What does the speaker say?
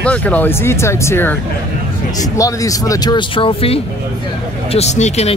Look at all these E-types here. A lot of these for the Tourist Trophy. Just sneaking and